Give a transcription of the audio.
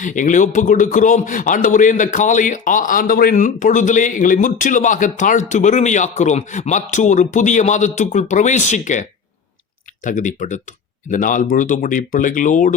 எங்களை ஒப்பு கொடுக்கிறோம் ஆண்டவரே. இந்த காலை ஆண்டவரே பொழுதிலே எங்களை முற்றிலுமாக தாழ்த்து வெறுமையாக்குறோம். மற்ற ஒரு புதிய மாதத்துக்குள் பிரவேசிக்க தகுதிப்படுத்தும். இந்த நாள் முழுதும் உம்முடைய பிள்ளைகளோடு.